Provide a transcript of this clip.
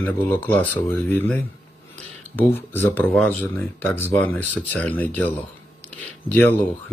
Не було класової війни, був запроваджений так званий соціальний діалог. Діалог.